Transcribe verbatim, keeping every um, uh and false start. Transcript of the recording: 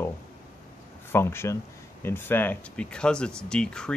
Function. In fact, because it's decreasing,